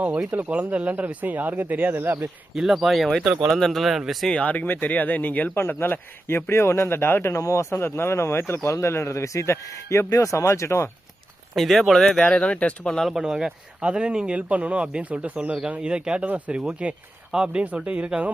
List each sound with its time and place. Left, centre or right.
0.3 s speech: right
0.5 s speech: right
2.6 s speech: centre
4.3 s speech: left
5.5 s speech: left
11.5 s speech: centre
12.2 s speech: left
13.0 s speech: centre
17.6 s speech: right